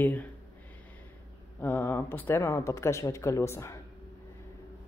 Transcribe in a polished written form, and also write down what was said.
Постоянно надо подкачивать колеса.